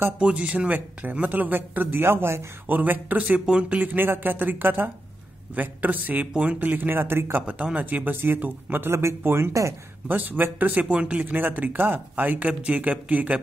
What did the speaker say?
का position vector है, मतलब वेक्टर दिया हुआ है, और वेक्टर से पॉइंट लिखने का क्या तरीका था, वेक्टर से पॉइंट लिखने का तरीका पता होना चाहिए बस। ये तो मतलब एक पॉइंट है, बस वेक्टर से पॉइंट लिखने का तरीका i cap j cap k cap।